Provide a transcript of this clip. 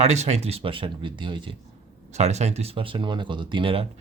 37.5% বৃদ্ধি হয়েছে। 37.5% মানে কত? 3-এর 8।